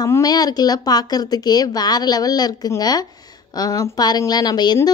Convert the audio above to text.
செம்மையாக இருக்குல்ல பார்க்குறதுக்கே, வேறு லெவலில் இருக்குங்க. பாருங்களேன், நம்ம எந்த